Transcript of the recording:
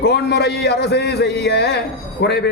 கோன்முறை அரசு செய்க. குறைவி.